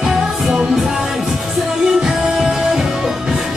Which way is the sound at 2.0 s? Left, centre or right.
Centre.